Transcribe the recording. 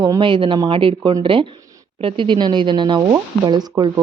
ಒಮ್ಮೆ ಇದನ್ನು ಮಾಡಿಟ್ಕೊಂಡ್ರೆ ಪ್ರತಿದಿನವೂ ಇದನ್ನು ನಾವು ಬಳಸ್ಕೊಳ್ಬೋದು.